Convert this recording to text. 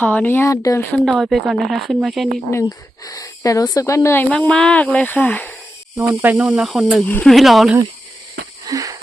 ขออนุญาตเดินขึ้นดอยไปก่อนนะคะ ขึ้นมาแค่นิดนึง แต่รู้สึกว่าเหนื่อยมากๆเลยค่ะ โน่นไปโน่นแล้วคนหนึ่ง ไม่รอเลย